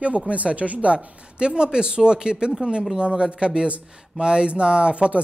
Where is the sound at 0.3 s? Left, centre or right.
Right.